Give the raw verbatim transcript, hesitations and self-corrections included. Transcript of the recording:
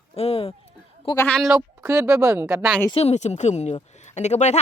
เออ กูก็หันลบคืนไปเบิ่งก็นั่งให้ซึมให้ซึมคึมอยู่ อันนี้ก็บ่ได้